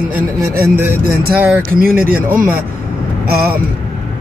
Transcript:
and the entire community and ummah.